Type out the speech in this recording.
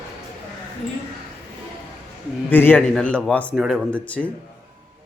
பிரியாணி நல்ல வாசனையோடு வந்துச்சு.